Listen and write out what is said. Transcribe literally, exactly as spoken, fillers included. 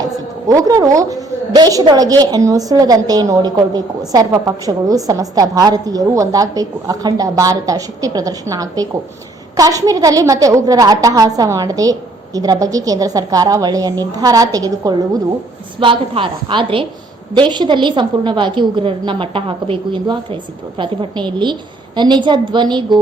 ಉಗ್ರರು ದೇಶದೊಳಗೆ ನುಸುಳದಂತೆ ನೋಡಿಕೊಳ್ಬೇಕು. ಸರ್ವ ಪಕ್ಷಗಳು, ಸಮಸ್ತ ಭಾರತೀಯರು ಒಂದಾಗಬೇಕು. ಅಖಂಡ ಭಾರತ ಶಕ್ತಿ ಪ್ರದರ್ಶನ ಆಗಬೇಕು. ಕಾಶ್ಮೀರದಲ್ಲಿ ಮತ್ತೆ ಉಗ್ರರ ಅಟ್ಟಹಾಸ ಮಾಡದೆ ಇದರ ಬಗ್ಗೆ ಕೇಂದ್ರ ಸರ್ಕಾರ ಒಳ್ಳೆಯ ನಿರ್ಧಾರ ತೆಗೆದುಕೊಳ್ಳುವುದು ಸ್ವಾಗತಾರ್ಹ. ಆದರೆ ದೇಶದಲ್ಲಿ ಸಂಪೂರ್ಣವಾಗಿ ಉಗ್ರರನ್ನ ಮಟ್ಟ ಹಾಕಬೇಕು ಎಂದು ಆಗ್ರಹಿಸಿದರು. ಪ್ರತಿಭಟನೆಯಲ್ಲಿ ನಿಜ ಧ್ವನಿ.